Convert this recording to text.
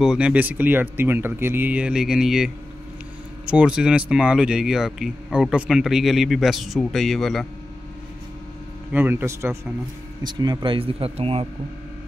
बोलते हैं। बेसिकली आती विंटर के लिए ही है, लेकिन ये फोर सीज़न इस्तेमाल हो जाएगी आपकी। Out of country के लिए भी बेस्ट सूट है ये वाला, विंटर स्टफ है ना। इसकी मैं प्राइस दिखाता हूँ आपको।